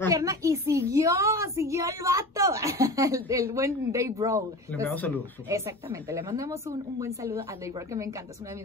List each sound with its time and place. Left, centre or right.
0.1 s a child's voice: centre
4.8 s speech: centre
5.5 s a child's voice: centre